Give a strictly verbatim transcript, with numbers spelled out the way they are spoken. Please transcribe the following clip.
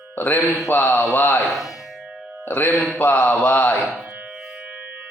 ரெம்பாவாய், ரெம்பாவாய்.